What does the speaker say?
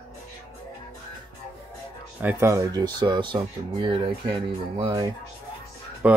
I thought I just saw something weird, I can't even lie. But